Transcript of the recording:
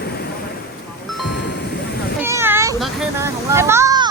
นี่ไง สุนัขแค่นายของเรา ไอ้โบ้